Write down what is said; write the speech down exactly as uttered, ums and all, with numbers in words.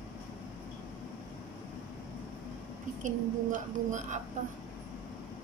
Bikin bunga-bunga apa?